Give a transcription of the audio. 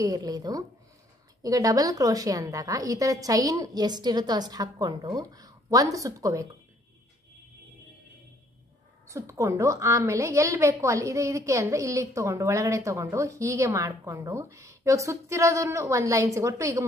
ಇರಲಿ ಇದು. ಈಗ ಡಬಲ್ ಕ್ರೋಶೆ ಅಂದಾಗ ಈ ಥರ ಚೈನ್ ಎಷ್ಟಿರುತ್ತೋ ಅಷ್ಟು ಹಾಕ್ಕೊಂಡು ಒಂದು ಸುತ್ಕೋಬೇಕು. ಸುತ್ತಕೊಂಡು ಆಮೇಲೆ ಎಲ್ಲಿ ಬೇಕೋ ಅಲ್ಲಿ ಇದಕ್ಕೆ ಅಂದರೆ ಇಲ್ಲಿಗೆ ತೊಗೊಂಡು ಒಳಗಡೆ ತೊಗೊಂಡು ಹೀಗೆ ಮಾಡಿಕೊಂಡು ಇವಾಗ ಸುತ್ತಿರೋದನ್ನು ಒಂದು ಲೈನ್ಸಿಗೆ ಒಟ್ಟು ಈಗ.